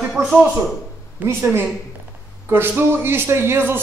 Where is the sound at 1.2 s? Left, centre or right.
Right.